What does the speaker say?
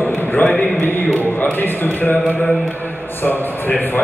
Drive-in bio, artistuppträdanden samt träffa.